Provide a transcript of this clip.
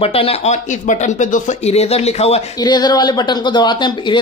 Button है और इस बटन पे दोस्तों इरेजर लिखा हुआ है। इरेजर वाले बटन को दबाते हैं।